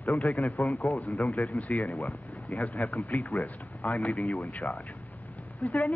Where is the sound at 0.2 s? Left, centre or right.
Left.